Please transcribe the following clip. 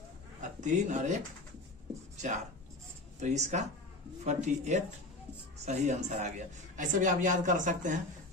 और 3 और 1 4, तो इसका 48 सही आंसर आ गया। ऐसे भी आप याद कर सकते हैं।